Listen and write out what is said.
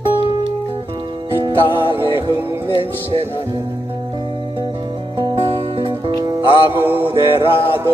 이 땅에 흙냄새 나면 아무데라도.